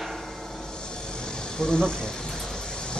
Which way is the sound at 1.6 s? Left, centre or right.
Centre.